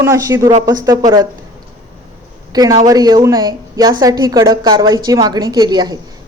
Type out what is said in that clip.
अशी दुरापास्त परत केणावर येऊ नये यासाठी कडक कारवाईची मागणी केली आहे.